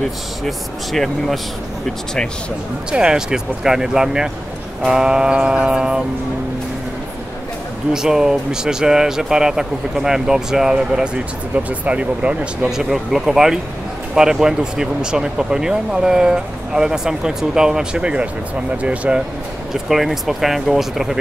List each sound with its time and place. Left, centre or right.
0.5 s speech: centre
2.9 s speech: centre
7.9 s speech: centre
12.6 s speech: centre
19.7 s speech: centre